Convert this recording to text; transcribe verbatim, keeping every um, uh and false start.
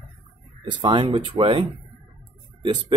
is find which way this bit.